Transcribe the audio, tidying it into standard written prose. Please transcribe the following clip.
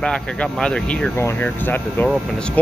Back, I got my other heater going here because I had the door open. It's cold.